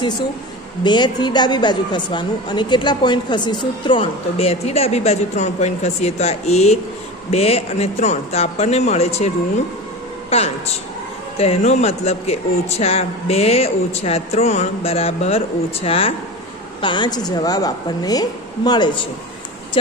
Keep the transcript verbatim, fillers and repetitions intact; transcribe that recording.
ખસીશું? બેથી ડાબી બાજુ ખસવાનું અને કેટલા પોઈન્ટ ખસીશું? ત્રણ. તો બેથી ડાબી બાજુ ત્રણ પોઈન્ટ ખસીએ તો આ એક, બે અને ત્રણ, તો આપણને મળે છે ઋણ પાંચ. તો એનો મતલબ કે ઓછા બે ઓછા ત્રણ બરાબર ઓછા પાંચ જવાબ આપણને મળે છે.